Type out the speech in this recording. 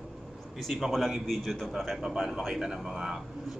Isipan ko lang i-video to para kahit papaano makita ng mga